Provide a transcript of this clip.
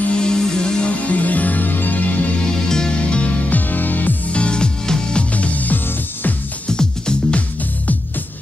Single thing.